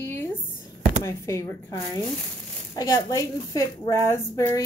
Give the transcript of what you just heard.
My favorite kind. I got Light and Fit Raspberry.